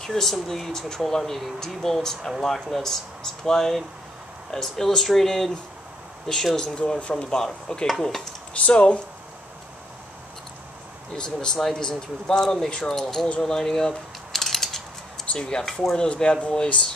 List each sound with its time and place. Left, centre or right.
0.0 s speech: centre
8.6 s speech: left
11.1 s speech: centre
13.4 s a sound: centre
15.3 s speech: centre
16.1 s speech: left